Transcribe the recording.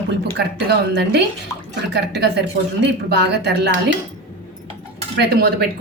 పులుపు కరెక్ట్గా ఉందండి. ఇప్పుడు కరెక్ట్గా సరిపోతుంది. ఇప్పుడు బాగా తెరలాలి. ఇప్పుడైతే మూత పెట్టుకో.